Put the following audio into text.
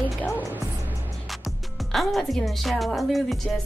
It goes. I'm about to get in the shower. I literally just